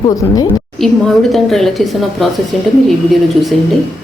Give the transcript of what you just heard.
పోతుంది. ఈ మామిడి తండ్రి ఎలా చేసిన ప్రాసెస్ ఏంటో మీరు ఈ వీడియోలో చూసేయండి.